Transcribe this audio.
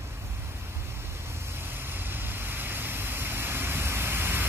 (no speech)